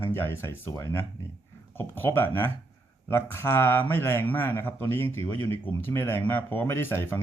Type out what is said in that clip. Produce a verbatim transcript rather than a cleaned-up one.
ข้างใหญ่ใส่สวยนะนี่ครบครบอะนะ ราคาไม่แรงมากนะครับ ตัวนี้ยังถือว่าอยู่ในกลุ่มที่ไม่แรงมาก เพราะว่าไม่ได้ใส่ฟัง